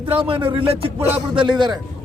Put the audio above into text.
ಸಿದ್ದರಾಮಯ್ಯನವರು ಇಲ್ಲೇ ಚಿಕ್ಕಬಳ್ಳಾಪುರದಲ್ಲಿದ್ದಾರೆ.